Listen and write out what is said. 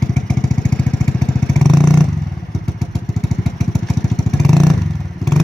(no speech)